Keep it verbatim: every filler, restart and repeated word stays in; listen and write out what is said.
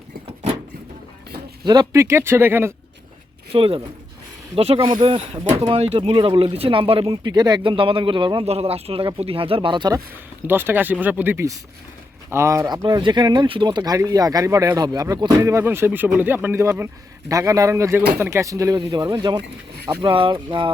যেটা প্রিকেট সেটা এখানে চলে যাবে। দর্শক, আমাদের বর্তমানে এটার মূল্যটা বলে দিচ্ছি। নাম্বার এবং পিকেট একদম দামাদামি করতে পারবেন না। দশ হাজার আটশো টাকা প্রতি হাজার, ভাড়া ছাড়া দশ টাকা আশি পয়সা প্রতি পিস। আর আপনারা যেখানে নেন শুধুমাত্র গাড়ি ইয়া গাড়ি ভাড়া অ্যাড হবে। আপনারা কোথায় নিতে পারবেন সেই বিষয়ে বলে দিই। আপনারা নিতে পারবেন ঢাকা, নারায়ণগঞ্জ, যে কোনো স্থানে cash on delivery নিতে পারবেন। যেমন আপনার।